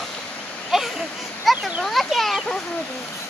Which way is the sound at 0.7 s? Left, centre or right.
Centre.